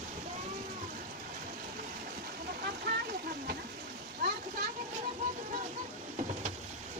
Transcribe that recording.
Bunun kapağı yok ama. Var kız.